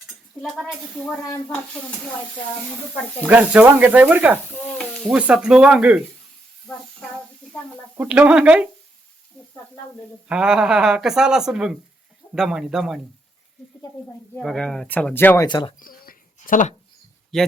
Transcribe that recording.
तिला करायचं की वरण भात करून ठेवायचा मग दुपारच्या. घरच्या वांग्याचं आहे बरं का. हो. ऊसातलं वांग. भरता किती चांगला. कुठलं वांग आहे? ऊसात लावलेलं. हा हा हा, हा, कसा आला असेल मग? दमानी दमानी. किती काय बाहेर जेवायला. बघा, चला जेवाय, चला चला. या.